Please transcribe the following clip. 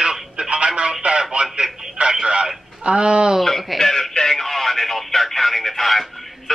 The timer will start once it's pressurized. Oh, okay. So instead of staying on, it'll start counting the time. So